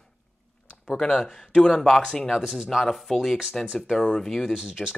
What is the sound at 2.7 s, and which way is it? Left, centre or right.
Speech, centre.